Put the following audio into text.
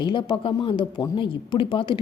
கையில் பார்க்காம அந்த பொண்ணை இப்படி பார்த்துட்டு.